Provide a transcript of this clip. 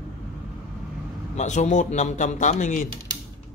Mã số 1 580.000.